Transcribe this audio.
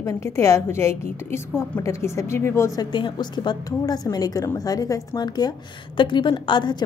बनके तैयार हो जाएगी। तो इसको आप मटर की सब्जी भी बोल सकते हैं। उसके बाद थोड़ा सा मैंने गरम मसाले का इस्तेमाल किया, तकरीबन आधा।